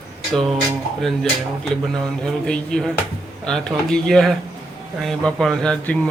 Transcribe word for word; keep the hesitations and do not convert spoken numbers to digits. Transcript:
તો રંજાઈ રોટલી બનાવવાનું શરૂ થઈ ગયું છે. આઠ વાગી ગયા છે. અહીં બાપાના ચાર્જિંગમાં.